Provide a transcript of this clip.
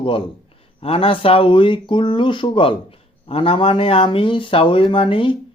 আনা সাউই কুল্লু সুগল। আনা মানে আমি, সাউই মানে।